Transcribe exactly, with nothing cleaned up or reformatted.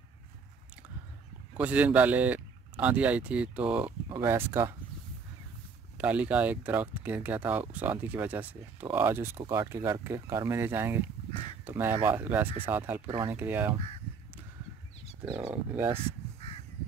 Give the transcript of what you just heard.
कुछ दिन पहले आंधी आई थी तो वैस का टाली का एक दरख्त गिर गया था उस आंधी की वजह से। तो आज उसको काट के घर के घर में ले जाएंगे। तो मैं वैस के साथ हेल्प करवाने के लिए आया हूँ। तो वैस।